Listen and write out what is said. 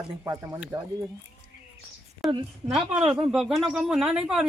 નહીં પાડતા, મને જવા દેજો. ના પાડો પણ ભગવાનના કામમાં ના નહીં પાડો.